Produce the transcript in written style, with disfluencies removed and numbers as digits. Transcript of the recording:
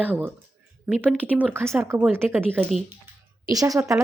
हवं. मी पण किती मूर्खासारखं बोलते कधीकधी. ईशा स्वतःला.